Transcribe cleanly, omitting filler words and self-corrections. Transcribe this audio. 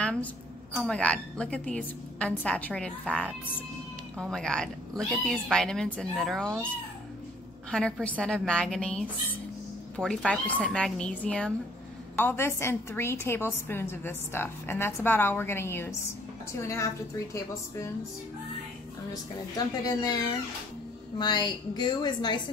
Oh my God, look at these unsaturated fats. Oh my God, look at these vitamins and minerals. 100% of manganese, 45% magnesium. All this in 3 tablespoons of this stuff, and that's about all we're gonna use. 2.5 to 3 tablespoons. I'm just gonna dump it in there. My goo is nice and